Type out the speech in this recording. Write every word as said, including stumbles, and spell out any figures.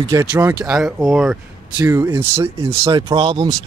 Get drunk or to incite problems.